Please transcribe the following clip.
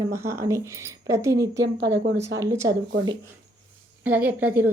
నమః అని ప్రతినిత్యం 11 సార్లు చదువుకోండి. అలాగే ప్రతిరోజు.